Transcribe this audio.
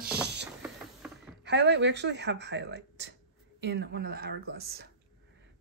Highlight, we actually have highlight in one of the Hourglass.